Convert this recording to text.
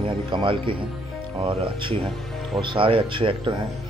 भी कमाल की हैं और अच्छी हैं और सारे अच्छे एक्टर हैं।